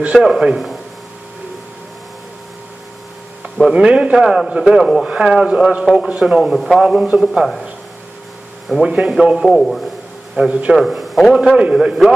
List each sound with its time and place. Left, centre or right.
0.0 s a man's voice: centre
3.7 s a man's voice: centre
6.5 s a man's voice: centre
6.8 s a man's voice: centre
8.8 s a man's voice: centre
9.4 s a man's voice: centre
10.3 s a man's voice: centre
10.8 s a man's voice: centre